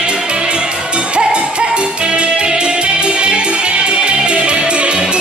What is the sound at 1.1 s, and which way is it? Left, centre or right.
Music, right.